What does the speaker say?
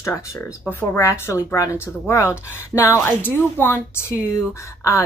Structures before we're actually brought into the world. Now, I do want to